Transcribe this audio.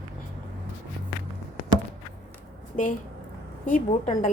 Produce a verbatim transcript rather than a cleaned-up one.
ദേ ഈ ബൂട്ടുണ്ടല്ലോ.